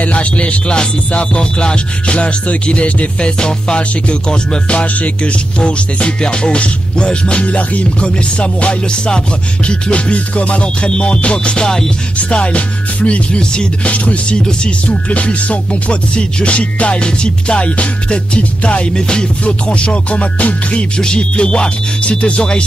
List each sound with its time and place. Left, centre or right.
0.0 s music: left
4.7 s music: left
7.4 s music: left; by 11.9 s centre
12.2 s music: left
13.4 s music: left
13.8 s music: left
18.9 s music: centre
20.2 s music: left
21.0 s music: left